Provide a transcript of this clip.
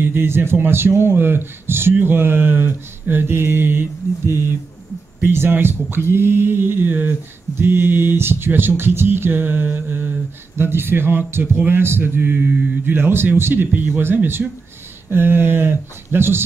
Des informations sur des paysans expropriés, des situations critiques dans différentes provinces du Laos et aussi des pays voisins, bien sûr.